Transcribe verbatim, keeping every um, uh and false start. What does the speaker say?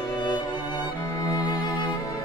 (no speech)